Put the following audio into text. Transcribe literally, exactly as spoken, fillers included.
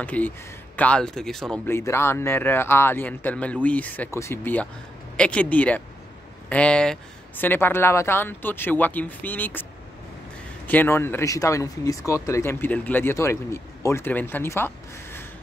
Anche di cult che sono Blade Runner, Alien, Thelma e Louise e così via. E che dire, eh, se ne parlava tanto, c'è Joaquin Phoenix che non recitava in un film di Scott dai tempi del Gladiatore, quindi oltre vent'anni fa.